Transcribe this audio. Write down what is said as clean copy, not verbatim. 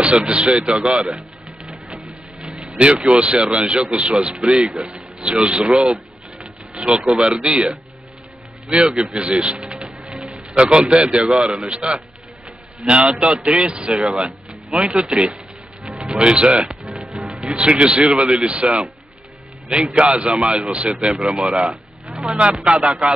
Satisfeito agora? Viu que você arranjou com suas brigas, seus roubos, sua covardia? Fui eu que fiz isto. Está contente agora, não está? Não, estou triste, seu Giovanni. Muito triste. Pois é. Isso te sirva de lição. Nem casa mais você tem para morar. Mas não é por causa da casa.